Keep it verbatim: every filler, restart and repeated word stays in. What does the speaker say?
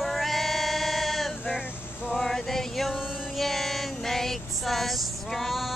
Forever, for the Union makes us strong.